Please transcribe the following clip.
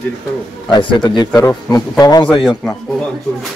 Директоров. А, из совета директоров? Ну, по вам заметно. По вам тоже.